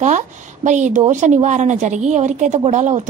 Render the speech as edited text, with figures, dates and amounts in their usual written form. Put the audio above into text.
మరి దోష నివారణ జరిగి ఎవరికైతే గొడవలు అవుతున్నాయో.